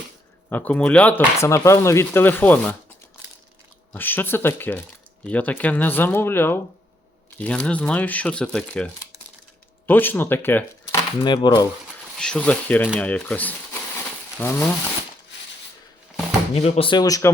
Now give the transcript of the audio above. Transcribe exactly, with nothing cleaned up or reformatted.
Акумулятор — це, напевно, від телефона. А що це таке? Я таке не замовляв. Я не знаю, що це таке. Точно таке не брав. Що за херня якась? А ну. Ніби посилочка.